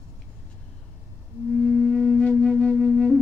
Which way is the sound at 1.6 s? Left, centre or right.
Left.